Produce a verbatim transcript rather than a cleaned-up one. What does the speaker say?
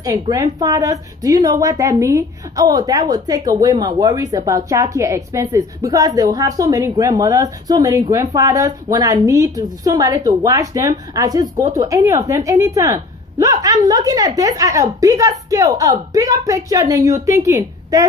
And grandfathers. Do you know what that means? Oh, that will take away my worries about childcare expenses, because they will have so many grandmothers, so many grandfathers. When I need to, somebody to watch them, I just go to any of them anytime. Look, I'm looking at this at a bigger scale, a bigger picture than you're thinking. There's